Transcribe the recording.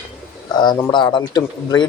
നമ്മുടെ adult breed.